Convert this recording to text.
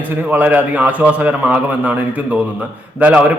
വളരെയധികം ആശ്വാസകരമാകുമെന്നാണ് എനിക്കും തോന്നുന്നത്. എന്തായാലും അവർ